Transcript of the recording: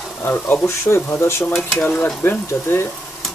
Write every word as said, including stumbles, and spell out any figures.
আর অবশ্যই ভাজার সময় খেয়াল রাখবেন যাতে